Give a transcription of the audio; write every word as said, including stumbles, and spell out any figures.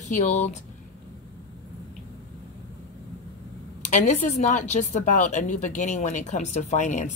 Healed. And this is not just about a new beginning when it comes to finance.